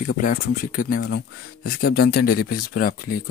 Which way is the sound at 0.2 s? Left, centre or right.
Left.